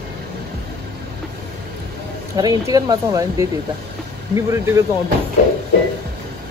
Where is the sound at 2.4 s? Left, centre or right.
Centre.